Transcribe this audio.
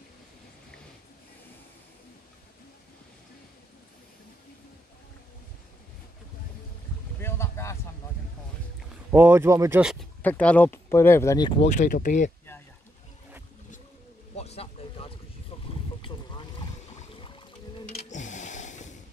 Reel that right hand on for us. Or do you want me to just pick that up, put it over, then you can walk straight up here? Yeah. Just watch that though, Dad, because you fucking fucked on line.